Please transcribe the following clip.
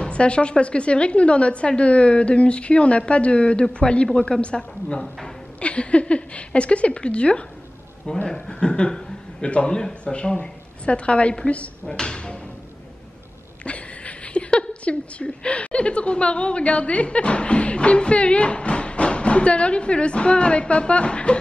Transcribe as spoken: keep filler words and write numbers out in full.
Ça change parce que c'est vrai que nous, dans notre salle de, de muscu, on n'a pas de, de poids libre comme ça. Non. Est-ce que c'est plus dur? Ouais. Mais tant mieux, ça change. Ça travaille plus. Ouais. Tu me tues. Il est trop marrant, regardez. Il me fait rire. Tout à l'heure, il fait le sport avec papa.